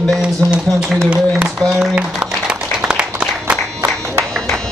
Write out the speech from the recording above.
Bands in the country. They're very inspiring.